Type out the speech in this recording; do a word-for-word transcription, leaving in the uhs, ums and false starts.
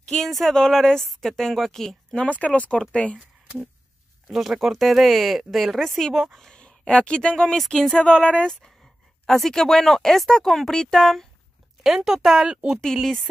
quince dólares que tengo aquí. Nada más que los corté. Los recorté de, del recibo. Aquí tengo mis quince dólares. Así que bueno, esta comprita en total utilicé.